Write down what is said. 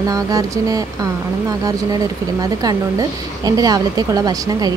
നാഗാർജുനയുടെ ഒരു ഫിലിം, അത് കണ്ടുകൊണ്ട് എന്റെ രാവിലത്തേക്കുള്ള ഭക്ഷണം.